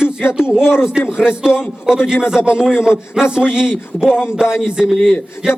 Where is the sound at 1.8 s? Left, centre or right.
Centre.